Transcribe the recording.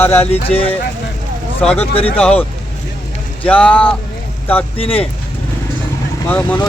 रॅलीचे स्वागत करीत आहोत. ज्या ताकदीने मनोज.